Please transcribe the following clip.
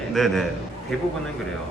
네네. 대부분은 그래요.